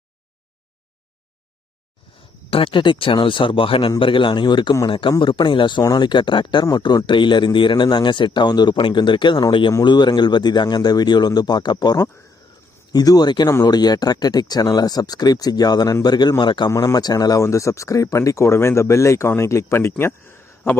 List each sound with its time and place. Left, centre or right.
2.6 s a man's voice: left
4.9 s a man's voice: left
5.8 s speech: left
6.7 s a man's voice: left
9.8 s speech: left
16.4 s speech: left
16.6 s speech: left